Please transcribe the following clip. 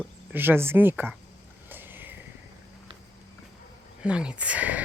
Rzeznika. No nic.